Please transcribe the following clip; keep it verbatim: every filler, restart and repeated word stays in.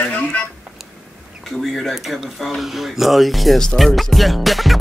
Can we hear that Kevin Fowler joint? No, you can't starve yourself. Yeah.